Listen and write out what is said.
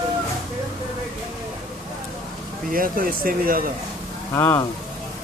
पिया तो इससे भी ज़्यादा। हाँ।